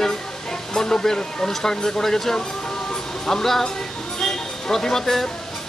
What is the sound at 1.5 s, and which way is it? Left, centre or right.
Speech, centre.